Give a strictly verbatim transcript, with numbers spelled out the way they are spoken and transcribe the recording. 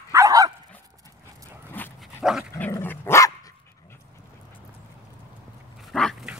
(no speech)